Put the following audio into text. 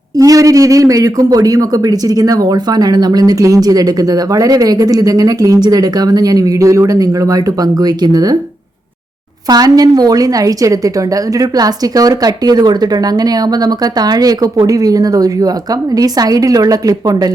ഈ ഒരു രീതിയിൽ മെഴുക്കും പൊടിയും ഒക്കെ പിടിച്ചിരിക്കുന്ന വോൾ ഫാനാണ് നമ്മളിന്ന് ക്ലീൻ ചെയ്തെടുക്കുന്നത്. വളരെ വേഗത്തിൽ ഇതെങ്ങനെ ക്ലീൻ ചെയ്തെടുക്കാമെന്ന് ഞാൻ വീഡിയോയിലൂടെ നിങ്ങളുമായിട്ട് പങ്കുവയ്ക്കുന്നത്. ഫാൻ ഞാൻ വോളിൽ നിന്ന് അഴിച്ചെടുത്തിട്ടുണ്ട്. അതിനൊരു plastic cover cut ചെയ്ത് കൊടുത്തിട്ടുണ്ട്. അങ്ങനെയാകുമ്പോൾ നമുക്ക് ആ താഴെയൊക്കെ പൊടി വീഴുന്നത് ഒഴിവാക്കാം. ഈ സൈഡിലുള്ള ക്ലിപ്പുണ്ടല്ലോ,